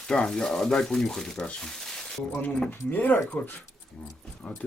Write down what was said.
Так, а дай понюхати перше. А ну, міряй хоч. А ти.